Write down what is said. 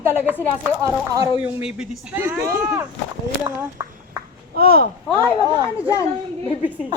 Talaga sinasayaw araw-araw yung maybe this time. Ayun lang ah. Oh, hoy, wag kang ano dyan. May bisita.